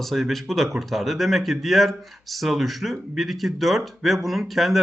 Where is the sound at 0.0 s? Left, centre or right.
Centre.